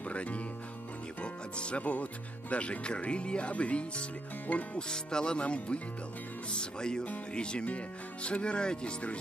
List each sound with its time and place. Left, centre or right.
0.0 s music: left
2.5 s speech: left